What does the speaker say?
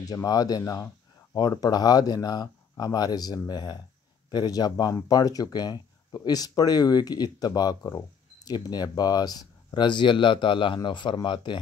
जमा देना और पढ़ा देना हमारे ज़िम्मे है। फिर जब हम पढ़ चुके हैं तो इस पढ़े हुए की इत्तिबा करो। इब्न अब्बास रज़ी अल्लाह ताला अन्हु फरमाते।